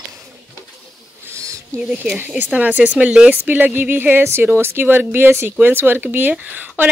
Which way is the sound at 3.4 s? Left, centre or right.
Right.